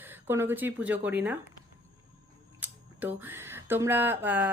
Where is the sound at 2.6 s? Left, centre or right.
Centre.